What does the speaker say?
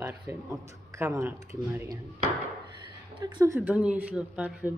Parfém od kamarátky Marianky. Tak som si doniesla parfém.